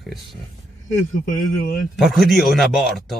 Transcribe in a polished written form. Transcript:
Questo. Porco Dio, un aborto.